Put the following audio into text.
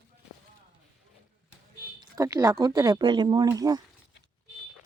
કેટલાક ઉતરે પેલી મોણી હે.